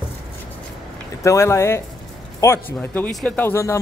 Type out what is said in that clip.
Então ela é ótima. Então isso que ele tá usando na